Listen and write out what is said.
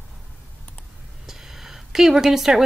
Okay, we're going to start with